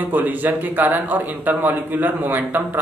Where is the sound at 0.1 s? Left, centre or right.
Right.